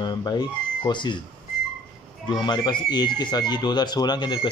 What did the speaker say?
By causes जो हमारे पास as के साथ, ये 2016 के अंदर।